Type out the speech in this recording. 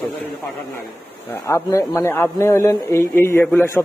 পাকার নাই। আপনি মানে আপনি হইলেন এই এগুলা সব।